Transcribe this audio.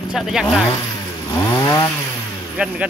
Sợ ta yang ra. Gần, gần.